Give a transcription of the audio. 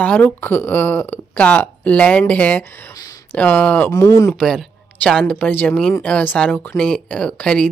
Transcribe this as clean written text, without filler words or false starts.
शाहरुख का लैंड है मून पर, चांद पर ज़मीन शाहरुख ने खरीदी।